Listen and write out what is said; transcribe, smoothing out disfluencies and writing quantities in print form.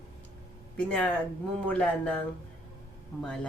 Pinagmumula ng malas.